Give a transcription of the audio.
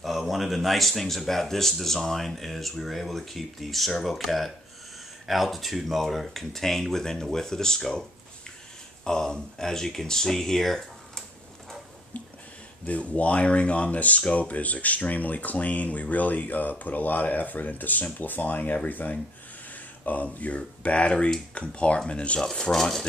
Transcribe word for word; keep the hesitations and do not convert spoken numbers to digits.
Uh, one of the nice things about this design is we were able to keep the ServoCAT altitude motor contained within the width of the scope. Um, as you can see here, the wiring on this scope is extremely clean. We really uh, put a lot of effort into simplifying everything. Um, your battery compartment is up front.